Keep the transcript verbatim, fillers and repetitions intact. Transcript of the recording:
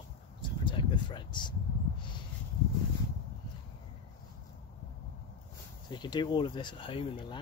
To protect the threads. So you can do all of this at home in the lab.